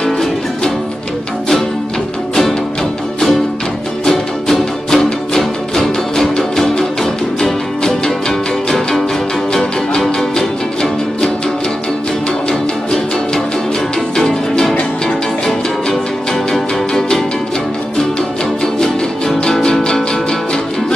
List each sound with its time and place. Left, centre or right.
4.0 s music: centre
6.3 s music: centre
12.4 s music: centre
14.5 s music: centre
18.8 s music: centre